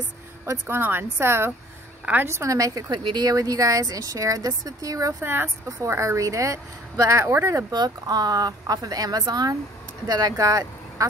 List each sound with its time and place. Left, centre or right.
0.5 s speech: right
2.9 s speech: right
5.2 s speech: right
5.7 s speech: right
7.7 s speech: right